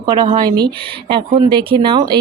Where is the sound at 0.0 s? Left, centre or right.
Centre.